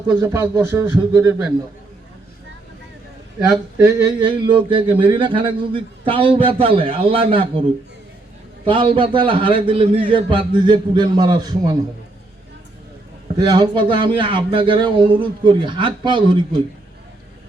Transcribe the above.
করছে 5 বছর সই করে পেন। এই লোক মেরিনা খানেক যদি তাল বেতালে, আল্লাহ না করুক, তাল বেতালে হারে দিলে নিজের পাত নিজে কুড়েল মারার সমান হবে। তো এখন কথা আমি আপনাকে অনুরোধ করি, হাত পা ধরি কই।